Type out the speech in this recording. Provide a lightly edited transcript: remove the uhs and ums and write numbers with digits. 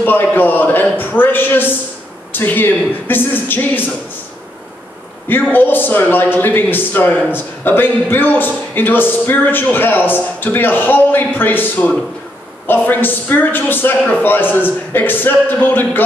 By God and precious to Him. This is Jesus. You also, like living stones, are being built into a spiritual house to be a holy priesthood, offering spiritual sacrifices acceptable to God.